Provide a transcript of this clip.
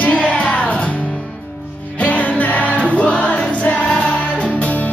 Yeah, and that was that.